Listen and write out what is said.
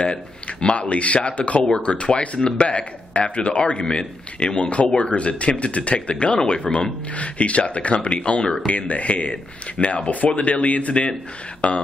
That Motley shot the coworker twice in the back after the argument, and when coworkers attempted to take the gun away from him, he shot the company owner in the head. Now, before the deadly incident,